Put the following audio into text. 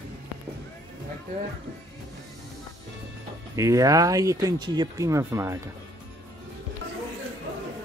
Ja, je kunt je hier prima vermaken.